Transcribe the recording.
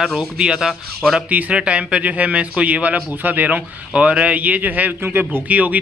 रोक दिया था और अब तीसरे टाइम पर जो है मैं इसको ये वाला भूसा दे रहा हूँ। और ये जो है क्योंकि भूखी होगी।